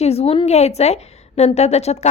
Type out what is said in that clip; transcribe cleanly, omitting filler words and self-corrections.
शिजवून घ्यायचं आहे. नंतर त्याच्यात.